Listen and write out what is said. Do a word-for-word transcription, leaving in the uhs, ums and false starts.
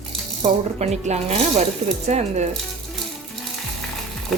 Powder பண்ணிக்கலாங்க. வறுத்து வச்ச அந்த.